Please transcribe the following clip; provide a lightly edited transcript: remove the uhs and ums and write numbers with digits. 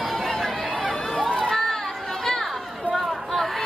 자, 그러면 고마워. 우리.